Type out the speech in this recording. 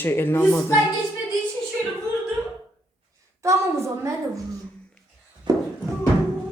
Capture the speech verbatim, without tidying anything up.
Şey elini almadı. Yusuf'tan geçmediği için şöyle vurdum. Tamam o zaman ben de vururum.